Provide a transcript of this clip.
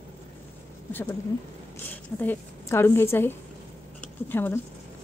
अशा पद्धतीने आता हे काढून घ्यायचं आहे पुठ्ठ्यामधून.